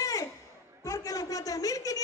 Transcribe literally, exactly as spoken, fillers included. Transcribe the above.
Porque los cuatro mil quinientos.